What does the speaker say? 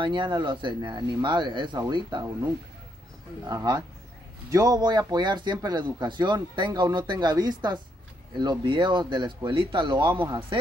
Mañana lo hace, ni madre, es ahorita o nunca. Ajá. Yo voy a apoyar siempre la educación, tenga o no tenga vistas, en los videos de la escuelita lo vamos a hacer.